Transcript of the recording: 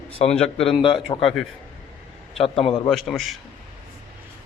Salıncaklarında çok hafif çatlamalar başlamış.